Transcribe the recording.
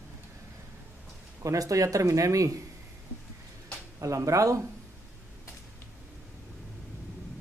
Con esto ya terminé mi alambrado.